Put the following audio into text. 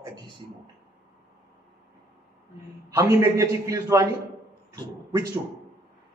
A DC motor. How many magnetic fields do I need? Two. Which two?